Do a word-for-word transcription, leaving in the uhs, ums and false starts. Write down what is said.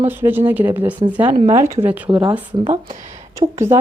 Sürecine girebilirsiniz. Yani Merkür Retroları aslında çok güzel.